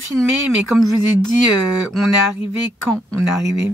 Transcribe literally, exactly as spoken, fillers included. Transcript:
Filmé, mais comme je vous ai dit, euh, on est arrivé quand on est arrivé?